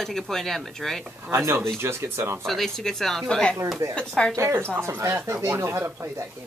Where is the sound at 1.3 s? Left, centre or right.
Right.